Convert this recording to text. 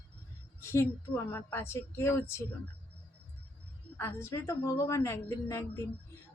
কিন্তু আমার পাশে কেউ ছিল না। আসবে তো ভগবান একদিন না একদিন।